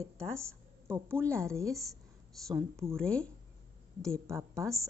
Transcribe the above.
Recetas populares son puré de papas.